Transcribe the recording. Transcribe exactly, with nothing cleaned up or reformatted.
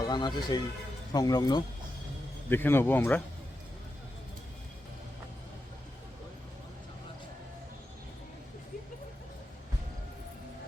বাগান আছে সেই সংলগ্ন দেখে নেবো আমরা।